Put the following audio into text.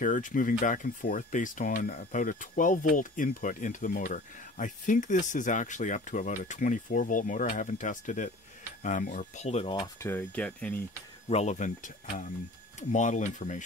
Carriage moving back and forth based on about a 12 volt input into the motor. I think this is actually up to about a 24 volt motor. I haven't tested it or pulled it off to get any relevant model information.